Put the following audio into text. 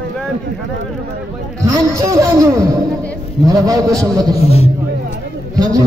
खान्छु खान्छु, मेरो बाउको सम्पत्ति खान्छु। खान्छु।